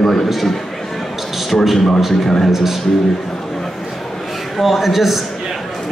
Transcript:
Like Mr. Distortion Box, it kind of has a smoother kind of. Well, and just.